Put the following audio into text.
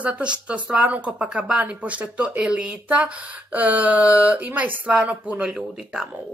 Zato što stvarno u Copacabani, pošto je to elita, ima i stvarno puno ljudi tamo.